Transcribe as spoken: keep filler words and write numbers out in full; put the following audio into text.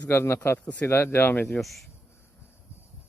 Rüzgarına katkısıyla devam ediyor.